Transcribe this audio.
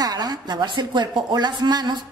Cara, lavarse el cuerpo o las manos.